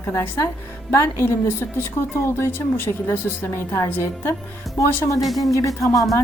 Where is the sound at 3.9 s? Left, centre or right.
Left.